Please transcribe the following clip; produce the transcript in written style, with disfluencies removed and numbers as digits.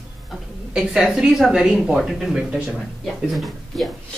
Okay. Accessories are very important in winter, Shivani. Yeah. Isn't it? Yeah.